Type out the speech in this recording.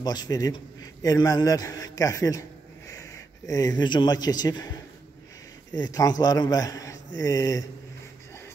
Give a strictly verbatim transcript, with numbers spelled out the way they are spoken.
Baş verib. Ermənilər qəfil e, hücuma keçib, e, tankların və e,